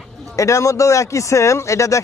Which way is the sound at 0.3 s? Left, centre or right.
Left.